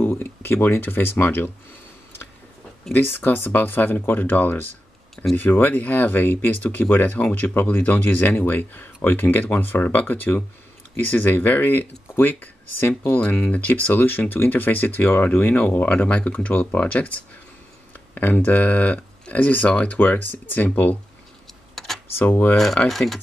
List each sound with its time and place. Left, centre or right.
0.0 s speech: left
2.9 s speech: left
21.7 s computer keyboard: centre
22.2 s speech: left
22.8 s speech: centre